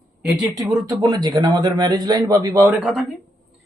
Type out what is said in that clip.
এটি একটি গুরুত্বপূর্ণ, যেখানে আমাদের ম্যারেজ লাইন বা বিবাহ রেখা থাকে।